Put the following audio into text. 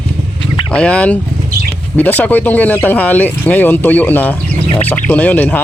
Ayan. Binasa ko itong ganyan tanghali. Ngayon, tuyo na. Sakto na yun. Din.